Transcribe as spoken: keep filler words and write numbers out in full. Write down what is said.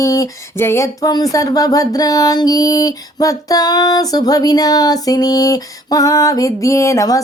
జయత్వం సర్వభద్రాంగీ భక్తా శుభ వినాశిని మహావిద్యే నమ.